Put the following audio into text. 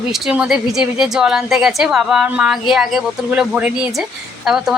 বৃষ্টির মধ্যে ভিজে ভিজে জল আনতে গেছে। বাবা আর মা গিয়ে আগে বোতলগুলো ভরে নিয়েছে, তারপর তোমার।